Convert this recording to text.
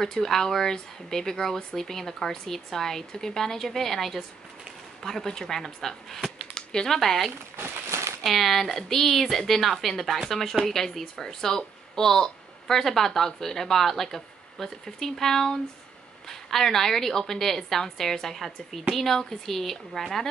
For 2 hours, baby girl was sleeping in the car seat, so I took advantage of it and I just bought a bunch of random stuff. Here's my bag, and these did not fit in the bag, so I'm gonna show you guys these first. So, well, first I bought dog food. I bought like a, was it 15 pounds? I don't know. I already opened it. It's downstairs. I had to feed Dino because he ran out of